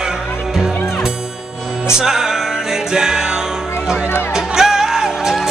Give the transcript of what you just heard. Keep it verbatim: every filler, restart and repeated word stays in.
Turn it down.